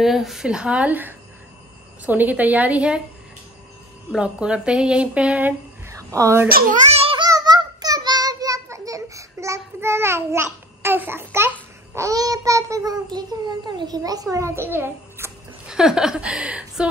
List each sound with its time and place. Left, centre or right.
0.0 s a woman's voice: centre
4.2 s speech: centre
5.9 s a sound: right
7.2 s child singing: right
11.9 s a child's voice: right
14.5 s a child's voice: right
15.6 s speech: centre